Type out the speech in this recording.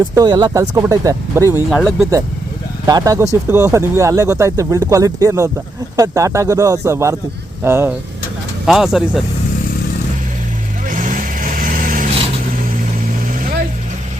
Swift ಎಲ್ಲ ಕಲ್ಸ್ಕೊಬಿಟ್ಟೈತೆ, ಬರೀ ಹಿಂಗೆ ಹಳ್ಳಕ್ಕೆ ಬಿದ್ದೆ. ಟಾಟಾಗೂ ಸ್ವಿಫ್ಟ್ಗೂ ನಿಮಗೆ ಅಲ್ಲೇ ಗೊತ್ತಾಯ್ತು ಬಿಲ್ಡ್ ಕ್ವಾಲಿಟಿ ಏನು ಅಂತ. ಟಾಟಾಗೂ ಮಾರುತಿ. ಹಾಂ, ಸರಿ ಸರಿ.